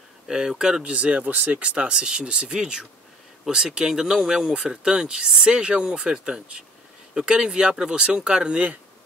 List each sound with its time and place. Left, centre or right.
0.3 s speech: centre
0.9 s speech: right